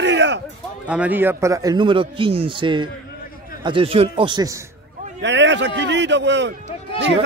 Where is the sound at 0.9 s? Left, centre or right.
Centre.